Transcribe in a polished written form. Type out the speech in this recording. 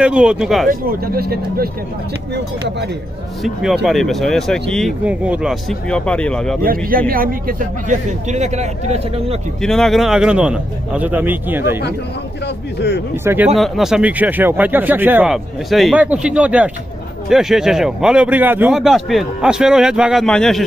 Do outro, no caso. Do outro, é 2.500, 2.500, 5 mil por aparelho. 5 mil aparelho, pessoal. Essa aqui com o outro lá, 5 mil aparelho lá, viu? E a 1.500 bezerros, tira essa grandona aqui. Tirando a grandona. As outras 1.500 aí. Isso aqui é do nosso amigo Chechel, pai do nosso amigo Fábio. É isso aí. O mais conhecido do Nordeste. Deixa, Chechel. Valeu, obrigado, viu? Um abraço, Pedro. As feiras hoje é devagar de manhã, Chechel.